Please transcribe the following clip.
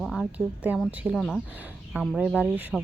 আর কেউ তেমন ছিল না, আমরাই বাড়ির সবাই।